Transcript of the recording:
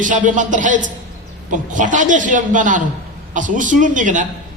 देशाभिमान तर आहेच, पण खोटा देशाभिमान आणून असं उसळून निघणार.